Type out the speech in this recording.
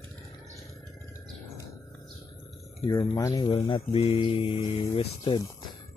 Your money will not be wasted.